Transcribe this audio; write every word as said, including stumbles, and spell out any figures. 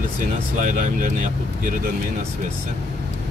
Hayırlısıyla sıla-i rahimlerini yapıp geri dönmeyi nasip etsin.